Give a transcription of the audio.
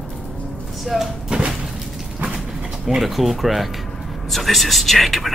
So. What a cool crack. So this is Jacob and